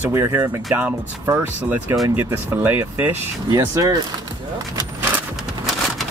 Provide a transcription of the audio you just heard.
So we are here at McDonald's first, so let's go ahead and get this fillet of fish. Yes, sir. Yep.